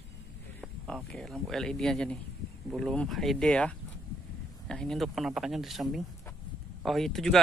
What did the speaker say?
Oke, lampu LED aja nih, belum HD ya. Nah, ini untuk penampakannya dari samping. Oh, itu juga.